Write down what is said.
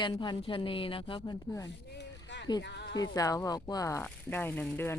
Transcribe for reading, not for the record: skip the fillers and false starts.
ยนพันชนีนะคะเพื่อนๆ พี่สาวบอกว่าได้1 เดือน